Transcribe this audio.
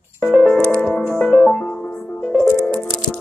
(no speech)